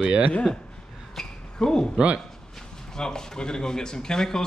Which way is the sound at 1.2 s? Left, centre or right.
Centre.